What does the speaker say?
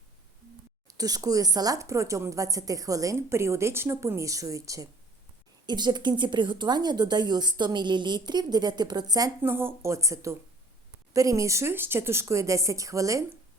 Тушкую салат протягом 20 хвилин, періодично помішуючи. І вже в кінці приготування додаю 100 мл 9% оцету. Перемішую, ще тушкую 10 хвилин.